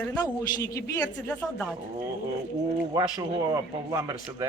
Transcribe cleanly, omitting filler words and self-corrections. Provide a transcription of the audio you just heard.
Наушники, берцы для солдат. У вашого Павла Мерседеса.